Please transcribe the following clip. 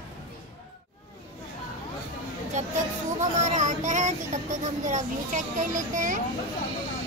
जब तक सूप हमारा आता है तो तब तक हम ज़रा व्यू चेक कर लेते हैं।